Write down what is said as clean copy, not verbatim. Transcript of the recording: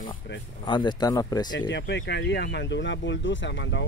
Los presos. ¿Dónde están los presidios? El tiempo de Díaz mandó una bulduza, mandó a